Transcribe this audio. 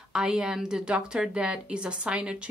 I am the doctor that is assigned to